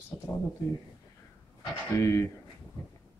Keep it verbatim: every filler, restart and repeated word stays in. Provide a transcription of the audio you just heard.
Atrodo, tai, tai.